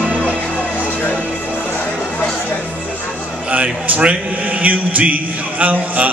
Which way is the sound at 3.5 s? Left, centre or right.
Right.